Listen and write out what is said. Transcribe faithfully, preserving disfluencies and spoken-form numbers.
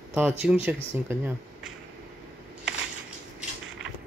다 지금 시작했으니까요.